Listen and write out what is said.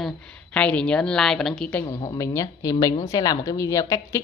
Hay thì nhớ like và đăng ký kênh ủng hộ mình nhé. Thì mình cũng sẽ làm một cái video cách kích.